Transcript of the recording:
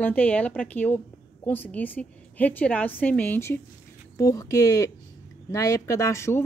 Plantei ela para que eu conseguisse retirar a semente, porque na época da chuva.